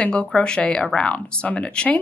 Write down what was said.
Single crochet around. So I'm going to chain